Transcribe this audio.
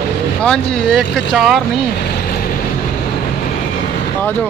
ہاں جی، اک چار نہیں، آ جاؤ۔